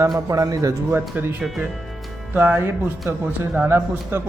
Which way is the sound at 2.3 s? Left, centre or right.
Right.